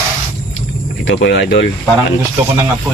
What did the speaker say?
Ito po yung idol. Parang gusto ko na nga po.